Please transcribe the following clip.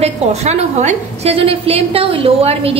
কষানো হয়, সেজন্য ফ্লেমটা ওই লো আর মিডিয়াম।